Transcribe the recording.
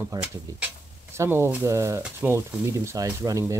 Comparatively. Some of the small to medium-sized running.